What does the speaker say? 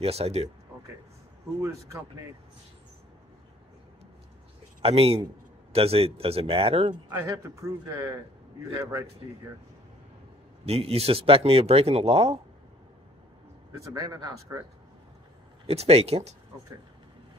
Yes, I do. Okay. Who is the company? I mean, does it matter? I have to prove that you have right to be here. Do you suspect me of breaking the law? It's an abandoned house, correct? It's vacant. Okay.